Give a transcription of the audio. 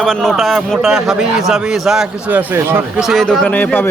আবার নোটা মোটা হাবি জাবি যা কিছু আছে সব কিছু এই দোকানে পাবে।